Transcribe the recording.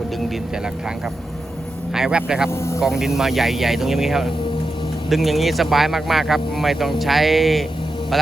ดึงดินแต่ละครั้งครับ หายแวบเลยครับกองดินมาใหญ่ๆตรงนี้ครับ ดึงอย่างนี้สบายมากๆครับ ไม่ต้องใช้